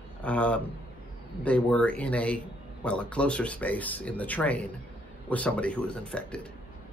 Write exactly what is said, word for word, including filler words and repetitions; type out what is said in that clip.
Um, they were in a, well, a closer space in the train with somebody who was infected.